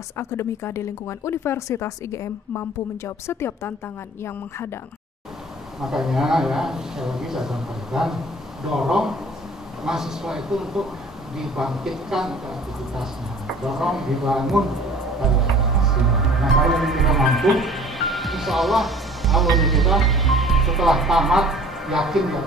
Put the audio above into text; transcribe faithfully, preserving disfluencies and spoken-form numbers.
Akademika di lingkungan Universitas I G M mampu menjawab setiap tantangan yang menghadang. Makanya ya, sekali lagi saya sampaikan, dorong mahasiswa itu untuk dibangkitkan kreativitasnya, dorong dibangun kreativitasnya. Nah, kalau ini kita mampu, insya Allah alumni kita setelah tamat yakin dia.